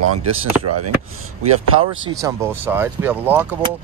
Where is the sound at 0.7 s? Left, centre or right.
Right.